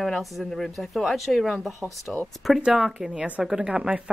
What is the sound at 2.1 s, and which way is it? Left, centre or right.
A woman's voice, centre.